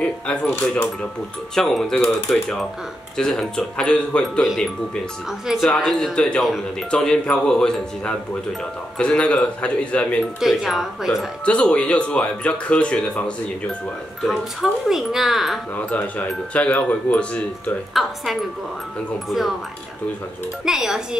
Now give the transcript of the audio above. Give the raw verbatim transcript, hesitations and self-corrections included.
因为 iPhone 对焦比较不准，像我们这个对焦，就是很准，它就是会对脸部辨识，哦，所以它就是对焦我们的脸，中间飘过的灰尘，其实它不会对焦到，可是那个它就一直在那边对焦灰尘。这是我研究出来的比较科学的方式研究出来的。对，好聪明啊！然后再来下一个，下一个要回顾的是，对，哦，三个国王，很恐怖的，是我玩的都市传说。那游戏。